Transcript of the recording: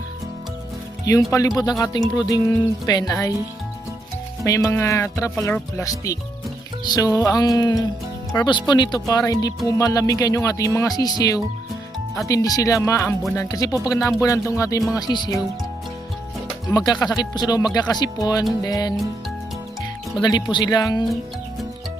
Yung palibot ng ating brooding pen ay may mga trapal or plastic. So ang purpose po nito para hindi po malamigan yung ating mga sisiw at hindi sila maambunan. Kasi po pag naambunan tong ating mga sisiw, magkakasakit po sila, magkakasipon, then madali po silang